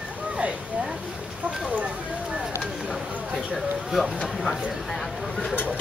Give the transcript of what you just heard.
佢話50 P 番茄。係啊。